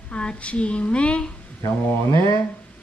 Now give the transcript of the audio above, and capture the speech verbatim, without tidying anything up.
아침에 병원에.